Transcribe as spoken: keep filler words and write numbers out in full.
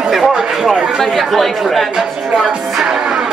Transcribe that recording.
Far Cry three Blood Dragon.